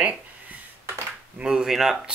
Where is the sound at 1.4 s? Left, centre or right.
Centre.